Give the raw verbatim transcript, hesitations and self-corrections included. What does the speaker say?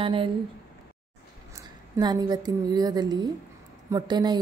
Channel. ನಾನಿವತ್ತಿನ ವಿಡಿಯೋದಲ್ಲಿ ಮೊಟ್ಟೆನ.